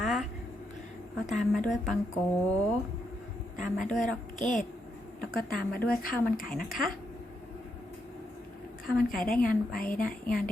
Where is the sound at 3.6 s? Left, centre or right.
Left.